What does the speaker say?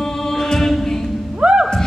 Morning.